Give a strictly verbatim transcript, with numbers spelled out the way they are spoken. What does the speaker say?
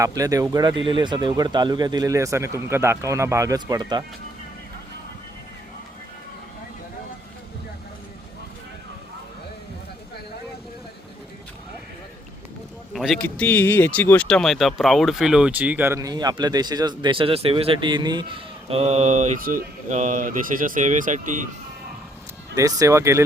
आपल्या देवगडात दिलेली असा, देवगड तालुक्यात दिलेली असा आणि तुमका दाखवणं भागच पडता. म्हणजे किती ही ह्याची गोष्ट माहीत प्राऊड फील होऊची, कारण ही आपल्या देशाच्या देशाच्या सेवेसाठी हिनी अं, ह्याची, अं, देशाच्या सेवेसाठी देशसेवा केलेली.